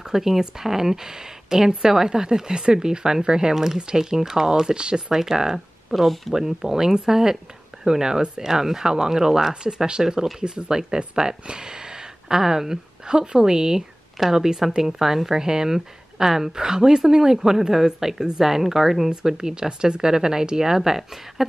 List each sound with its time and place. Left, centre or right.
0.0 s speech: centre
5.9 s speech: centre
6.3 s speech: centre